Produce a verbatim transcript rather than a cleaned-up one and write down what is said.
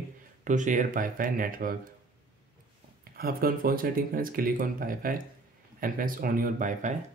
To share Wi-Fi network. After on phone setting friends, click on Wi-Fi and friends on your Wi-Fi.